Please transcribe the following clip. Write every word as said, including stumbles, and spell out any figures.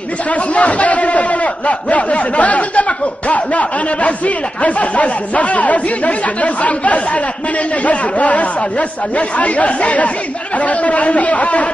أستاذ لا لا لا لا لا لا لا لا، أنا بحكي لك، عم بسألك نزل نزل نزل نزل نزل، عم بسألك من الذي هو يسأل يسأل يسأل يسأل يسأل. أنا بضطر.